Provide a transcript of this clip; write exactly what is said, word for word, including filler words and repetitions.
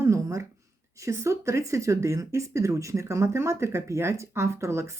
Номер шістсот тридцять один із підручника "Математика п'ять", автор.